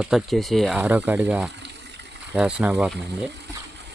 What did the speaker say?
వచ్చేసి ఆరో కాడిగా రేషన్ అయిపోతుందండి.